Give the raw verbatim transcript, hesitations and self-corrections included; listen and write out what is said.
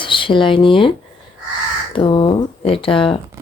সেলাই নিয়ে। তো এটা।